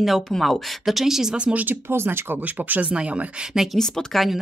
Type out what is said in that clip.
Minęło pomału. Dla części z Was możecie poznać kogoś poprzez znajomych, na jakimś spotkaniu,